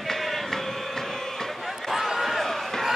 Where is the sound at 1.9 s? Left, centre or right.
Centre.